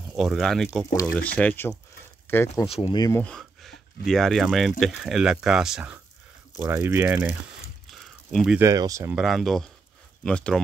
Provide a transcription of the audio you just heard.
Orgánico con los desechos que consumimos diariamente en la casa. Por ahí viene un video sembrando nuestro.